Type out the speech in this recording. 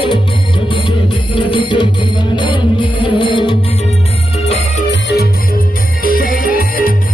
(no speech)